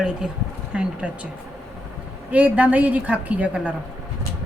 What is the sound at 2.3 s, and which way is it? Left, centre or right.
A woman's voice, centre.